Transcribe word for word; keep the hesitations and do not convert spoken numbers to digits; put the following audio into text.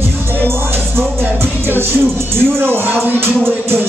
You they wanna smoke that Pikachu. You know how we do it, 'cause